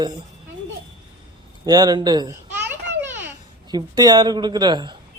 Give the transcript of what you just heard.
ஏன் ரெண்டு கிஃப்ட் யாரு கொடுக்குற?